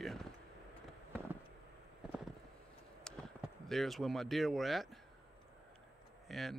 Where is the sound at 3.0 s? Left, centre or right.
Centre.